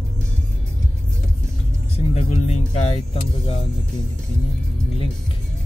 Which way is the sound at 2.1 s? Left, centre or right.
Left.